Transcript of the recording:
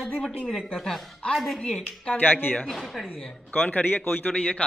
मैं टीवी देखता था। आ देखिए क्या किया? खड़ी है। कौन खड़ी है? कोई तो नहीं है।